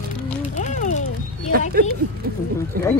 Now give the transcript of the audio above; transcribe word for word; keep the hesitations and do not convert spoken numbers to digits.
Yay! Do you like these?